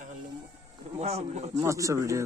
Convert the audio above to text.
মৎস্য ভিডিও।